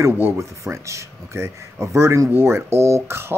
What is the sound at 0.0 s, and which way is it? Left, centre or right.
Speech, right.